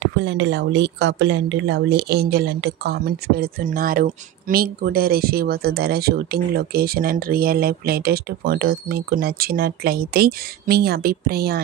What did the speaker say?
Beautiful and lovely couple and lovely angel అంటూ comments పెడుతున్నారు. మీకు కూడా Rishi Vasudhara shooting location and real life latest photos మీకు నచ్చినట్లయితే మీ అభిప్రాయాన్ని.